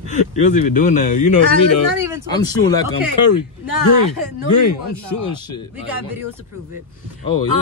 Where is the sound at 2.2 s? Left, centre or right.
Centre.